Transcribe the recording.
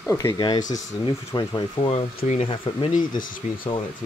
Okay guys, this is a new for 2024 3.5 foot mini. This is being sold at